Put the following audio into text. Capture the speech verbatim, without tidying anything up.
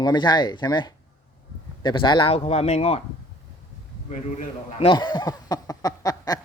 ก็ไม่ใช่ใช่ไหม แต่ภาษาลาวเขาว่าแม่งอด ไม่รู้เรื่องหรอกลาว เนาะ